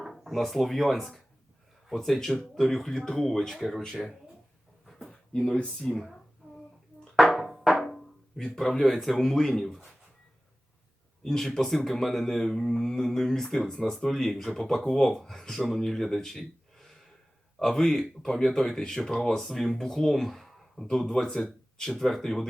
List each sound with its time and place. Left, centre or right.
0.0 s speech: centre
4.9 s a sound: centre
5.5 s speech: centre
7.2 s music: centre
8.5 s speech: centre
11.2 s speech: centre